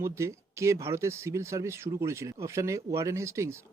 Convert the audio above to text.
মধ্যে কে ভারতের civil service শুরু করেছিলেন? Option A Warren Hastings,